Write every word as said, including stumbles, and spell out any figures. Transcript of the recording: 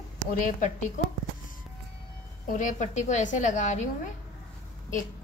उरे पट्टी को उरे पट्टी को ऐसे लगा रही हूँ मैं एक।